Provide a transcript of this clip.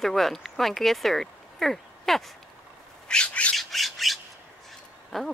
One. Come on, go get third. Here, yes. Oh.